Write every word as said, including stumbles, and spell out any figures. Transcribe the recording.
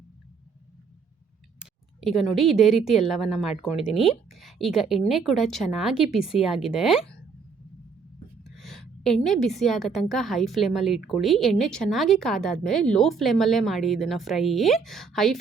ಈಗ ನೋಡಿ, ಇದೇ ರೀತಿ ಎಲ್ಲವನ್ನು ಮಾಡ್ಕೊಂಡಿದ್ದೀನಿ. ಈಗ ಎಣ್ಣೆ ಕೂಡ ಚೆನ್ನಾಗಿ ಬಿಸಿಯಾಗಿದೆ. ಎಣ್ಣೆ ಬಿಸಿಯಾಗೋ ತನಕ ಹೈ ಫ್ಲೇಮಲ್ಲಿ ಇಟ್ಕೊಳ್ಳಿ. ಎಣ್ಣೆ ಚೆನ್ನಾಗಿ ಕಾದಾದಮೇಲೆ ಲೋ ಫ್ಲೇಮಲ್ಲೇ ಮಾಡಿ ಇದನ್ನು ಫ್ರೈ. ಹೈ.